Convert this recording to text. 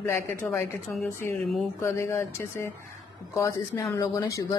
Black heads और white heads होंगे उसे रिमूव कर देगा अच्छे से। Because इसमें हम लोगों ने शुगर।